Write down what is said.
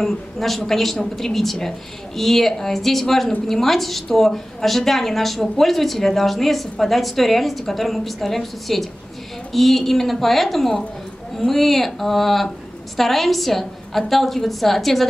Нашего конечного потребителя. И здесь важно понимать, что ожидания нашего пользователя должны совпадать с той реальностью, которую мы представляем в соцсетях. И именно поэтому мы стараемся отталкиваться от тех задач,